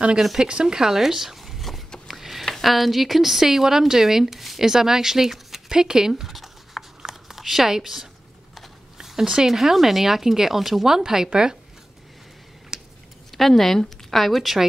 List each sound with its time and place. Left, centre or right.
0.4 s speech: right; by 1.8 s centre
2.0 s a sound: centre
2.4 s a woman's voice: centre
6.2 s a sound: centre
8.9 s zipper: centre
9.5 s a woman's voice: centre
11.4 s speech: centre
12.7 s a sound: centre
13.3 s a woman's voice: centre